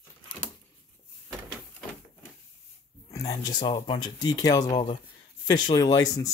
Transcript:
And then just all a bunch of decals of all the officially licensed